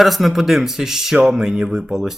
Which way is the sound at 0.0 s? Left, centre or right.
Centre.